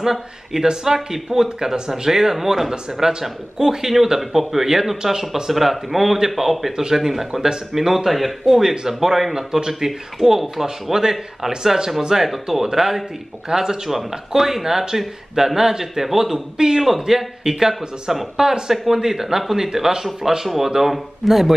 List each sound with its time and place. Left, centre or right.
0.0 s a man's voice: centre
2.7 s a man's voice: centre
16.5 s a man's voice: centre
16.8 s a man's voice: centre